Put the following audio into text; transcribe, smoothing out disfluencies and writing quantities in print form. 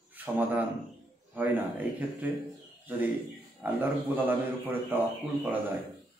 সমাধান হয় না। এই ক্ষেত্রে যদি আল্লাহ রব্বুল আলামিনের উপরে তাওয়াক্কুল করা যায়।